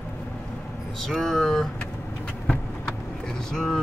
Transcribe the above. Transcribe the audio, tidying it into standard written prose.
Yes, sir. Yes, sir.